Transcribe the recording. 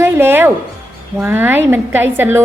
อยๆแล้ว ว้าย มันใกล้จะหล